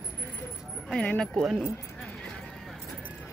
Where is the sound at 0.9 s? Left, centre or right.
Centre.